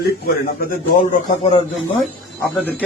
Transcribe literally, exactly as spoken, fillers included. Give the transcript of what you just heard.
League করেন, আপনাদের দল রক্ষা করার জন্য আপনাদেরকে।